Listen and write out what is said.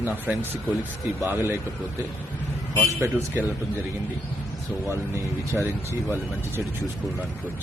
నా ఫ్రెండ్స్, కొలీగ్స్కి బాగలేకపోతే హాస్పిటల్స్కి వెళ్ళటం జరిగింది. సో వాళ్ళని విచారించి వాళ్ళ మంచి చెడు చూసుకోవడానికి వచ్చాను.